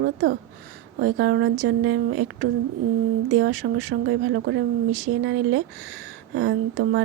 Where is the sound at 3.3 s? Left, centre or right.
Right.